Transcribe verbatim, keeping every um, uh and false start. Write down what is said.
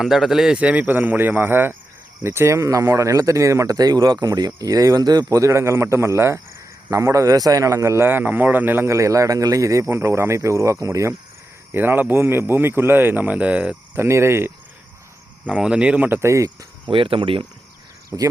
அந்த இடத்துலையே சேமிப்பதன் மூலியமாக நிச்சயம் நம்மளோட நிலத்தடி நீர் மட்டத்தை உருவாக்க முடியும். இதை வந்து பொது இடங்கள் மட்டுமல்ல, நம்மளோட விவசாய நிலங்களில், நம்மளோட நிலங்கள் எல்லா இடங்கள்லையும் இதே போன்ற ஒரு அமைப்பை உருவாக்க முடியும். இதனால் பூமி பூமிக்குள்ளே நம்ம இந்த தண்ணீரை நம்ம வந்து நீர்மட்டத்தை உயர்த்த முடியும். முக்கியமாக.